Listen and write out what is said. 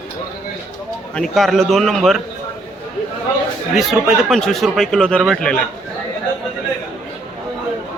आणि कारलं 2 नंबर 20 रुपये ते 25 रुपये किलो दर भेटलेला आहे.